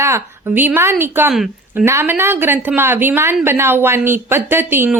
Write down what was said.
વિમાનિકમ નામના ગ્રંથમાં વિમાન બનાવવાની પદ્ધતિનું.